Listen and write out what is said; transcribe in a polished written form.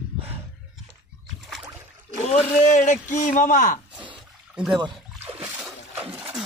ওরে এটা কি মামা? ড্রাইভার।